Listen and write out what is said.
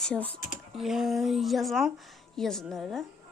Yazan yazın öyle.